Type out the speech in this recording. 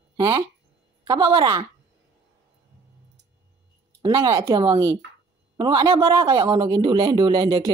Heh? Kapok ora? Meneng lek diomongi. Ngrungokne apa ora kaya ngono ki ndoleh-ndoleh ndeglek.